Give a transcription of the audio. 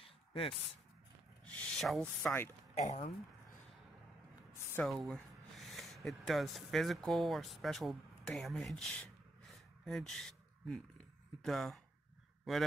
This Shellside Arm. So it does physical or special damage. The whatever.